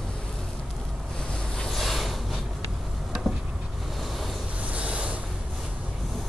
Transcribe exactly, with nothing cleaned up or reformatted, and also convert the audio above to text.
(no speech)